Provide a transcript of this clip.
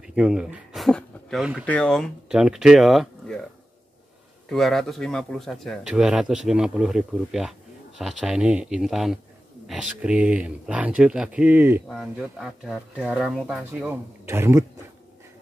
Bingung loh. Daun gede, Om. Daun gede ya. Ya. 250 saja. Rp250.000 saja ini Intan es krim. Lanjut lagi. Lanjut ada darah mutasi, Om. Darmut.